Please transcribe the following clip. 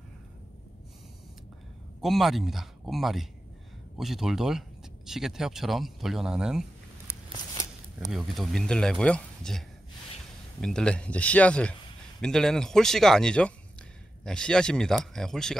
꽃마리입니다. 꽃마리. 꽃이 돌돌 시계 태엽처럼 돌려나는. 그리고 여기도 민들레고요. 이제 민들레 이제 씨앗을, 민들레는 홀씨가 아니죠. 그냥 씨앗입니다. 홀씨가.